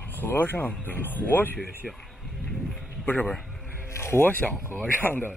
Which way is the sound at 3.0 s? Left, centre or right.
Left.